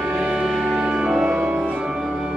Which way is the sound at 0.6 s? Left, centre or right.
Right.